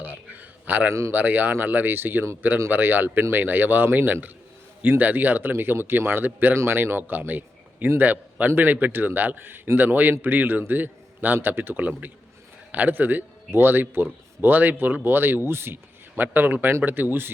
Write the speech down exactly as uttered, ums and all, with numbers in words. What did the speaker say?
அறன் வரையான் நல்லவை செய்யினும் பிறன் வரையால் பெண்மை நயவாமை நன்று. இந்த அதிகாரத்தில் மிக முக்கியமானது பிறன்மனை நோக்காமை. இந்த பண்பினை பெற்றிருந்தால் இந்த நோயின் பிடியிலிருந்து நாம் தப்பித்துக் கொள்ள முடியும். அடுத்தது போதைப் பொருள். போதைப் பொருள், போதை ஊசி, மற்றவர்கள் பயன்படுத்திய ஊசி.